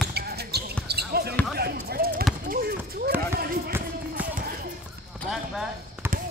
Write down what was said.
Back, back.